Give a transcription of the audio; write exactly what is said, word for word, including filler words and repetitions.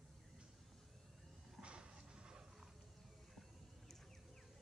(no speech)